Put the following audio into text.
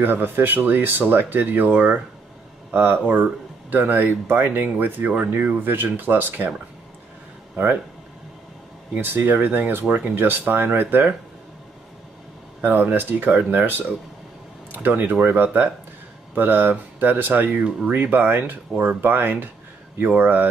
You have officially selected your or done a binding with your new VisionPlus camera. Alright, you can see everything is working just fine right there. I don't have an SD card in there, so don't need to worry about that. But that is how you rebind or bind your